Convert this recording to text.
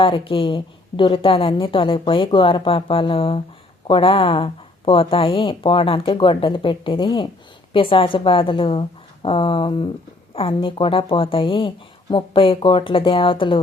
వారికి దురితాలన్నీ తొలగిపోయి ఘోర పాపాలు కూడా పోతాయి. పోవడానికి గొడ్డలు పెట్టేది. పిశాచ బాధలు అన్నీ కూడా పోతాయి. 30 కోట్ల దేవతలు.